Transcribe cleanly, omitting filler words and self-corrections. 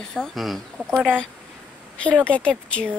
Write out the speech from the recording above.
しょ。うん。ここで広げてジュ。